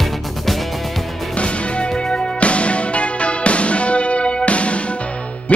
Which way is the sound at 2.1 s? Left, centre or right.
Left.